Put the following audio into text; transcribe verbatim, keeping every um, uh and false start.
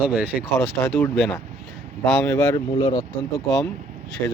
হবে, সেই খরচটা হয়তো উঠবে না। দাম এবার মূল্যর অত্যন্ত কম। সে।